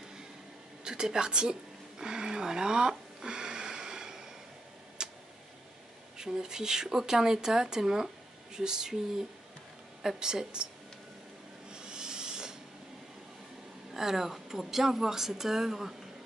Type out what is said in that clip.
Tout est parti. Voilà. Je n'affiche aucun état tellement je suis upset. Alors, pour bien voir cette œuvre,